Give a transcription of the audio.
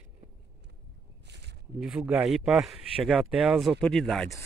Divulgar aí para chegar até as autoridades.